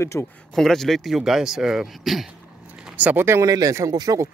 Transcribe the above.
To congratulate you guys. Support ya n'wina yi le henhla ngopfu loko.